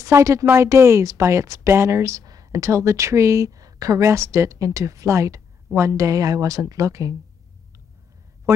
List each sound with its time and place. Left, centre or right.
0.0 s a woman's voice: right
2.2 s speech: right
4.0 s a woman's voice: right